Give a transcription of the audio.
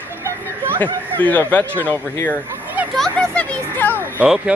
There's a veteran over here. I see the doghouse that we used to own. Okay.